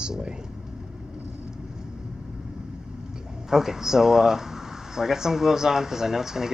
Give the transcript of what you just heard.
Away. Okay, so I got some gloves on because I know it's gonna get.